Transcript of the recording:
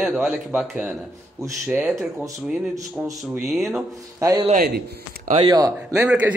Olha que bacana. O Shatter construindo e desconstruindo. Aí, Elaine, aí ó, lembra que a